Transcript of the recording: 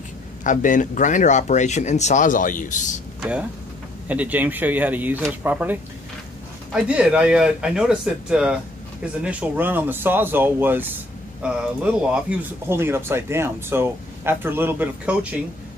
Have been grinder operation and Sawzall use. Yeah? And did James show you how to use those properly? I did. I noticed that his initial run on the Sawzall was a little off. He was holding it upside down. So after a little bit of coaching,